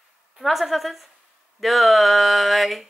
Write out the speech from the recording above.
Normaal zeg ik altijd, doei!